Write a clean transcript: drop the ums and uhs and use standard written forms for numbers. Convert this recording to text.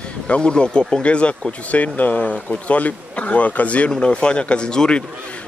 Yangu ni kuwapongeza Coach Hussein na Coach Twalib kwa kazi yenu mnayofanya, kazi nzuri.